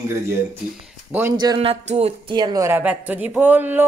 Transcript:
Ingredienti. Buongiorno a tutti, allora petto di pollo.